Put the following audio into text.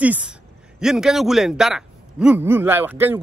Yéen gañagu leen dara. Ñun laay wax gañagu.